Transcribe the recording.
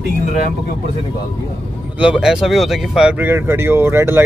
3 ramp के ऊपर से निकाल दिया। मतलब ऐसा भी होता है कि फायर ब्रिगेड खड़ी हो, रेड लाइट।